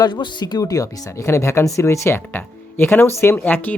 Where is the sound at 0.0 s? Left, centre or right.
Left.